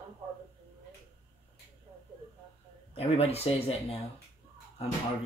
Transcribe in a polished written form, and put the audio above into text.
Everybody says that now. I'm harvesting.